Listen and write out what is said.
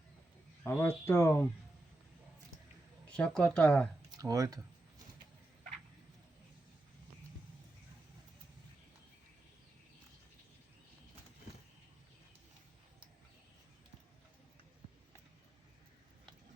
Avastom. Shakota. ওই তো।